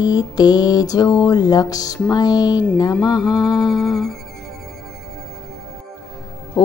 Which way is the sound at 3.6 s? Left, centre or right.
Centre.